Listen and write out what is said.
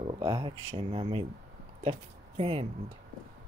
Action, I may defend.